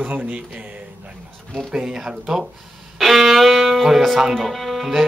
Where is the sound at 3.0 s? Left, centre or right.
Centre.